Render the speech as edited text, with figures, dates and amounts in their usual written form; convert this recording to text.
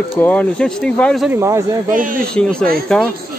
Unicórnio. Gente, tem vários animais, né? Vários bichinhos aí, tá?